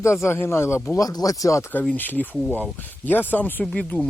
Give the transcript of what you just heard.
Загинайла була двадцятка, він шліфував. Я сам собі думав.